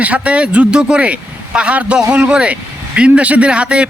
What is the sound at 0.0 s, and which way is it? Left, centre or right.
A man's voice, right.